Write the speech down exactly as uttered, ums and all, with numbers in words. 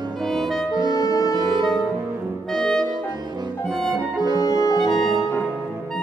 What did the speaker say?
(no speech)